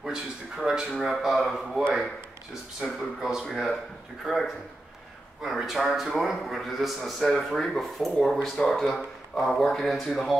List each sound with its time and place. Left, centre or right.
0.0 s a man's voice: centre